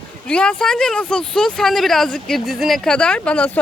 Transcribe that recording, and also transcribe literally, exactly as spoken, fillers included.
Rüya, sence nasıl su? Sen de birazcık gir dizine kadar bana.